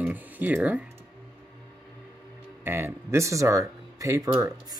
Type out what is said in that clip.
Here, and this is our paper.